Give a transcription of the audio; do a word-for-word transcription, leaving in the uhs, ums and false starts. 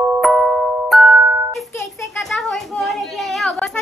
Cake check কটা হৈ গ'ল, এতিয়া এই অৱস্থা।